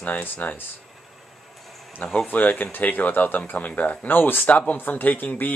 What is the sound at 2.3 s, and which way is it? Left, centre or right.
Speech, left.